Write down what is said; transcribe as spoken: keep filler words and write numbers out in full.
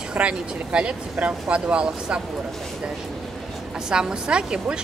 Хранители коллекции прямо в подвалах собора тогда жили. А сам Исаакий больше